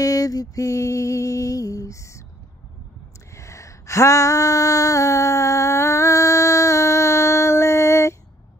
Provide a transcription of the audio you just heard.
You peace. Hallelujah.